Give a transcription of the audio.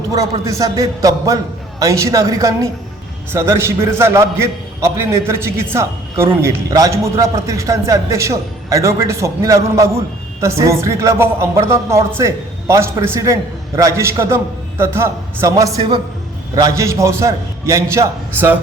भूतपूर्व प्रतिसाद देत तब्बल 80 नागरिकांनी सदर शिबिराचा लाभ घेत आपली नेत्रचिकित्सा करून घेतली. राजमुद्रा प्रतिष्ठानचे अध्यक्ष ॲडव्होकेट स्वप्नील अरुण बागुल तसेच rotary club of Ambernath नॉर्थचे past president Rajesh Kadam तथा समाजसेवक राजेश भावसार यांच्या.